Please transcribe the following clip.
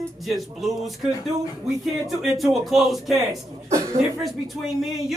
Just blues could do, we can't do into a closed casket. Difference between me and you.